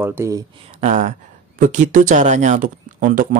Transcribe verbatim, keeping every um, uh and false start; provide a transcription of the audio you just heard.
Nah, begitu caranya untuk untuk.